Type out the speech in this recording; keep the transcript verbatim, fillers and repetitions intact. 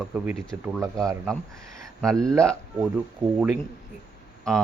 വിരിച്ചിട്ടുള്ള കാരണം നല്ല ഒരു കൂളിംഗ്.